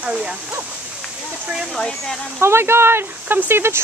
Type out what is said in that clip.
Oh yeah. The tram lights. Oh my God! Come see the